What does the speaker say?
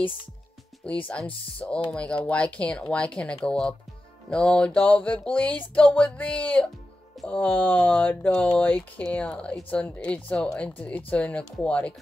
Please, I'm so, oh my god, why can't I go up? No, dolphin, please come with me. Oh no, I can't. It's an aquatic.